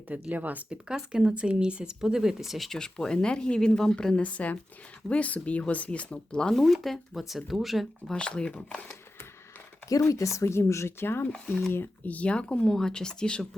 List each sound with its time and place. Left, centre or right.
0.1 s speech: right
0.7 s speech: centre
2.6 s speech: centre
4.2 s speech: left
6.5 s speech: centre
8.1 s speech: centre
10.0 s speech: left
11.0 s speech: left
12.0 s speech: left